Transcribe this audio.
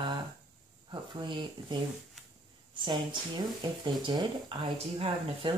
Hopefully they sang to you. If they did, I do have an affiliate.